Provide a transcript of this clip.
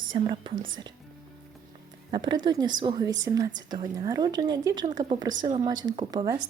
Рапунцель. Напередодні свого 18-го дня народження дівчинка попросила матінку повести.